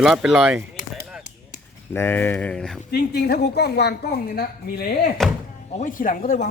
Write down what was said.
รอดเป็นรอย เลยนะครับ จริง ๆ ถ้าครูกล้องวางกล้องเนี่ยนะมีเละเอาไว้ทีหลังก็ได้วาง